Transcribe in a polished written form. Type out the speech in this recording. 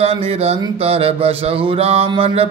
निरंतर बसहु राम।